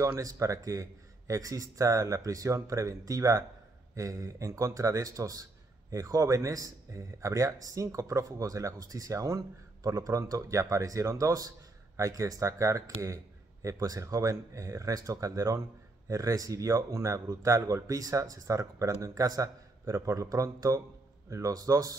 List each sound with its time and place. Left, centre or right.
0.2 s a man's voice: right